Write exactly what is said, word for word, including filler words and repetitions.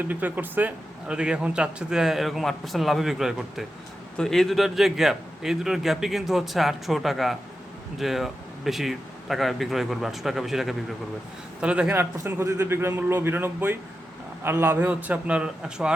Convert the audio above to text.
বিক্রয় করছে, আর ওদিকে এখন চাচ্ছে যে এরকম আট পার্সেন্ট লাভে বিক্রয় করতে। তো এই দুটার যে গ্যাপ, এই দুটার গ্যাপই কিন্তু হচ্ছে আটশো টাকা যে বেশি টাকা বিক্রয় করবে, আটশো টাকা বেশি টাকা বিক্রয় করবে। তাহলে দেখেন আট পার্সেন্ট ক্ষতিতে বিক্রয় মূল্য বিরানব্বই আর লাভে হচ্ছে আপনার একশো আট।